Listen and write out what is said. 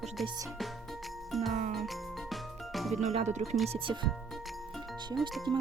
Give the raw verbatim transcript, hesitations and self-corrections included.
Десь на від нуля до трьох місяців. Ще ось такі.